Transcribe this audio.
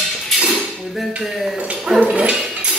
We built a template.